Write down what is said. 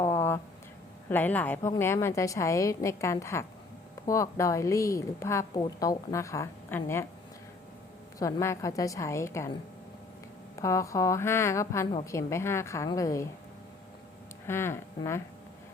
หลายๆ พวกนี้มันจะใช้ในการถักพวกดอยลี่หรือผ้าปูโต๊ะนะคะ อันเนี้ย ส่วนมากเขาจะใช้กัน พอคอ5ก็พันหัวเข็มไป5ครั้งเลย5นะ